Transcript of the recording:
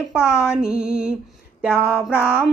पाणी. त्या.